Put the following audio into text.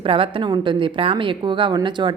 ప్రవర్తన ఉంటుంది. ప్రేమ ఎక్కువగా ఉన్న చోట.